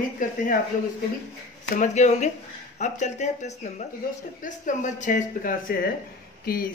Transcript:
उम्मीद करते हैं आप लोग इसको भी समझ गए होंगे। अब चलते हैं प्रश्न नंबर, तो दोस्तों प्रश्न नंबर 6 इस प्रकार से है कि।